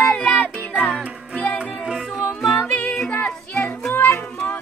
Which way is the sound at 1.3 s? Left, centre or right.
Left.